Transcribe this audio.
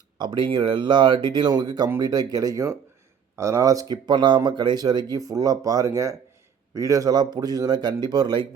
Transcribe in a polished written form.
அப்படிங்கிற எல்லா டீட்டெயிலும் உங்களுக்கு கம்ப்ளீட்டாக கிடைக்கும். அதனால் ஸ்கிப் பண்ணாமல் கடைசி வரைக்கும் ஃபுல்லாக பாருங்கள். வீடியோஸ் எல்லாம் பிடிச்சிருந்துன்னா கண்டிப்பாக ஒரு லைக்.